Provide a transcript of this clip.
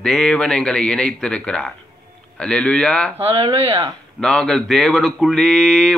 தேவன் எங்களை இணைத்திருக்கிறார். அல்லேலூயா. Hallelujah. நாங்கள் தேவனுக்குள்ளே.